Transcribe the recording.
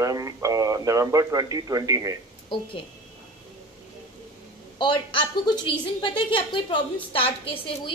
नवंबर 2020 में। ओके, और आपको कुछ रीजन पता है कि आपको ये प्रॉब्लम स्टार्ट कैसे हुई?